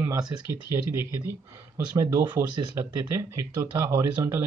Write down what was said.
Masses की theory देखी थी, उसमें दो फोर्सेस लगते थे, एक तो था हॉरिजॉन्टल।